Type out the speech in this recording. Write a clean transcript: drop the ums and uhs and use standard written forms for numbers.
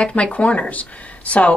My corners. So